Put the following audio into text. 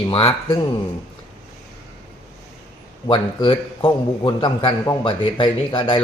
มาก ซึ่งวันเกิดของบุคคลสำคัญของประเทศไทยนี้ก็ได้